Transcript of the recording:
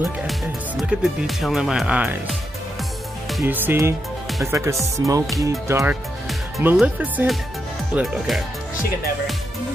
Look at this. Look at the detail in my eyes. Do you see? It's like a smoky, dark, Maleficent. Look, okay. She could never.